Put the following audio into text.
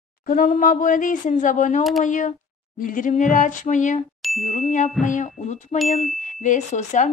Kanalıma abone değilseniz abone olmayı, bildirimleri açmayı, yorum yapmayı unutmayın ve sosyal